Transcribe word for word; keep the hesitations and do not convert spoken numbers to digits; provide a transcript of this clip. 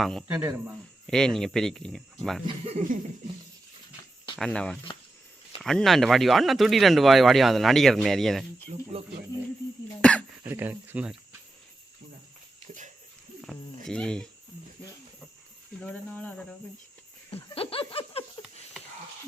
வாங்க. ரெண்டு பேரும் வாங்க. ஏன் நீங்கள் பிரிக்கிறீங்க? வாங்க அண்ணா, வாங்க அண்ணா. அந்த வடிவம் அண்ணா துடி ரெண்டு வாடி வடிவம் அந்த நடிகர் மாதிரி என்ன எடுக்க சும்மா இரு. அத்தி. இதோட நாலாவது தடவை குடிச்சு.